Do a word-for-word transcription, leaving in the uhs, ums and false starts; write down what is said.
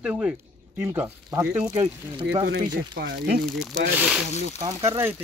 हुए टीम का भागते हुए ये तो नहीं देख पाया, ये नहीं देख पाया। जैसे हम लोग काम कर रहे थे।